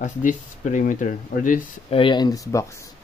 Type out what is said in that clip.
as this perimeter or this area in this box.